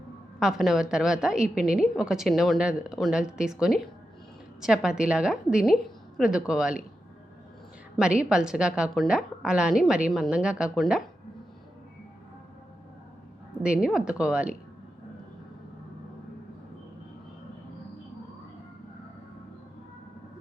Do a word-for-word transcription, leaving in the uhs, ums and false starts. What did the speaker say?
Half an hour తర్వాత ఈ పిండిని ఒక చిన్న ఉండ ఉండలు తీసుకొని చపాతీలాగా దీన్ని రుద్దుకోవాలి. మరీ పల్చగా కాకుండా, అలా అని మరీ మందంగా కాకుండా దీన్ని వత్తుకోవాలి.